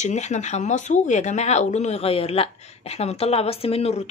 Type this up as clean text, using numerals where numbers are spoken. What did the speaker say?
ان إحنا نحمصه يا جماعة أو لونه يغير، لا إحنا بنطلع بس منه الرطوبة.